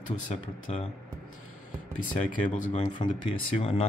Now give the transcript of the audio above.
Two separate PCI cables going from the PSU and not